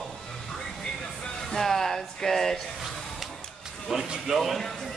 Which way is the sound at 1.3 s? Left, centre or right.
Centre.